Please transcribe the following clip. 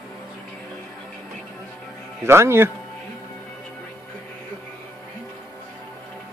He's on you.